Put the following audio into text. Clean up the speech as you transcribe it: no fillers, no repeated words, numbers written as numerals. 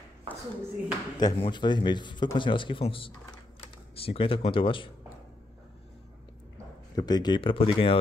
Termômetro vermelho. Foi quanto negócio aqui? Foi uns 50 conto, eu acho. Eu peguei pra poder ganhar.